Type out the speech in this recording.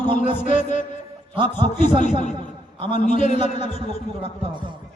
কংগ্রেসকে হাত শক্তিশালী করে আমার নিজের এলাকাকে সুরক্ষিত রাখতে হবে।